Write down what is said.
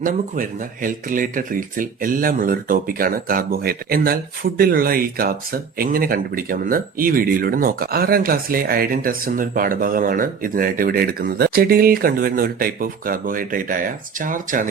നമുക്ക് വരുന്ന health related റീൽസിൽ എല്ലാമുള്ള ഒരു ടോപ്പിക്കാണ് കാർബോഹൈഡ്രേറ്റ്. എന്നാൽ ഫുഡിലുള്ള ഈ കാർബ്സ് എങ്ങനെ കണ്ടുപിടിക്കാമെന്ന് ഈ വീഡിയോയിലൂടെ നോക്കാം. ആറാം ക്ലാസ്സിലെ അയഡിൻ ടെസ്റ്റ് എന്നൊരു പാഠഭാഗമാണ് ഇതിനായിട്ട് ഇവിടെ എടുക്കുന്നത്. ചെടികളിൽ കണ്ടുവരുന്ന ഒരു type of carbohydrate ആയ സ്റ്റാർച്ച് ആണ്.